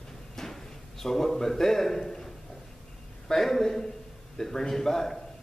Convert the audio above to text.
So what? But then, family, they bring you back.